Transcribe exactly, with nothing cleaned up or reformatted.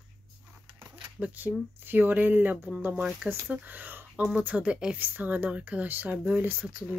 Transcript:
Bakayım. Fiorella bunda markası. Ama tadı efsane arkadaşlar. Böyle satılıyor.